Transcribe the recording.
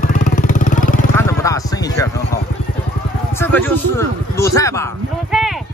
摊子不大，生意却很好。这个就是卤菜吧？卤菜。